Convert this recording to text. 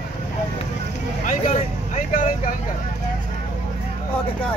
آئی کر، آئی کر، آئی کر، آئی کر۔